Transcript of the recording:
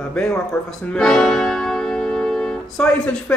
Tá bem? O acorde Fá sustenido menor. Só isso a diferença.